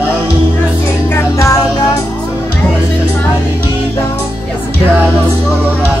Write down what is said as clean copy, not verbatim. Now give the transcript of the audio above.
La luna si è incantata, sorpresa e impallidita, pian piano scolorata.